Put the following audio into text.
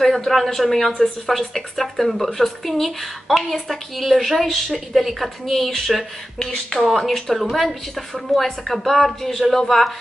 To jest naturalny żel myjący z twarzy z ekstraktem brzoskwini. On jest taki lżejszy i delikatniejszy niż to Lumene. Widzicie, ta formuła jest taka bardziej żelowa.